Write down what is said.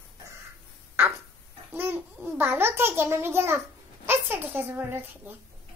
আপনি ভালো থাকেন, আমি গেলাম। আচ্ছা ঠিক আছে, ভালো থাকেন।